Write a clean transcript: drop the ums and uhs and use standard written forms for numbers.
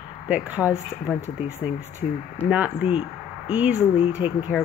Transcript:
that caused a bunch of these things to not be easily taken care of.